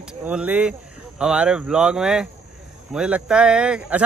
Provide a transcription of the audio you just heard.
Only हमारे vlog में। मुझे लगता है अच्छा।